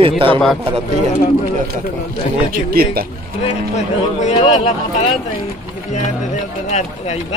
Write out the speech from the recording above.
Está más baratilla, son chiquitas. Pues voy a dar la más barata y.